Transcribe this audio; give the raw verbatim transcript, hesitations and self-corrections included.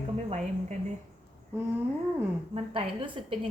ก็ไม่ไหวเหมือนกันเนี่ย อืม มันไต่รู้สึกเป็นยัง